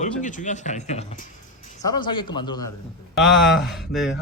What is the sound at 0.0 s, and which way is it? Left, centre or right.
A man's voice, left.